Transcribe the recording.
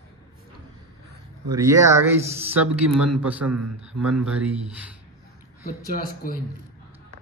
और ये आ गई सबकी मनपसंद, मन भरी। 50 कॉइन।